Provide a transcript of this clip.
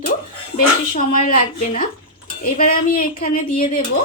বেশি সময় লাগবে না। এবার আমি এখানে দিয়ে দেব।